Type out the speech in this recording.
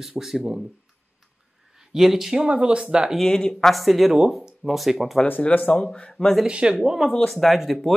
Por segundo. E ele tinha uma velocidade, e ele acelerou, não sei quanto vale a aceleração, mas ele chegou a uma velocidade depois.